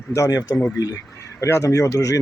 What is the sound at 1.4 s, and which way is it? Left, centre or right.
Speech, left.